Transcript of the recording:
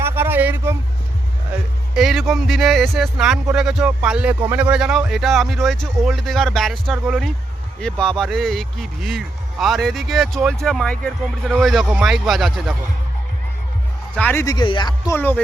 কারা এইরকম দিনে এসে স্নান করে গেছো পারলে কমেন্ট করে জানাও। এটা আমি রয়েছি ওল্ড দীঘার ব্যারিস্টার কলোনি। এ বাবা রে, এ কি ভিড়! আর এদিকে চলছে মাইকের কম্পিটিশন, ওই দেখো মাইক বাজাচ্ছে, দেখো চারিদিকে এত লোক।